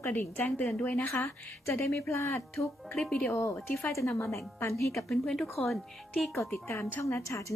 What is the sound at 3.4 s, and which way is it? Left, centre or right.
A woman's voice, left.